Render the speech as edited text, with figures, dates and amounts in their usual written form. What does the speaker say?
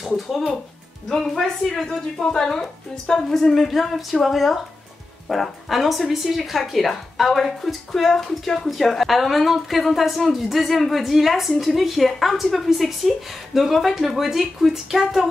Trop trop beau. Donc voici le dos du pantalon. J'espère que vous aimez bien mes petits warriors. Voilà. Ah non, celui-ci j'ai craqué là. Ah ouais, coup de cœur, coup de cœur, coup de cœur. Alors maintenant, présentation du deuxième body. Là, c'est une tenue qui est un petit peu plus sexy. Donc en fait, le body coûte 14